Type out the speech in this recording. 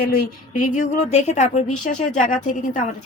ওই রিভিউগুলো দেখে তারপর বিশ্বাসের জায়গা থেকে কিন্তু আমাদের।